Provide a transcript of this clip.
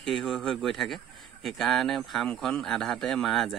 শেষ হৈ হৈ গৈ থাকে। সেইকাৰণে ফাৰ্মখন আধাতে মাৰা যায়।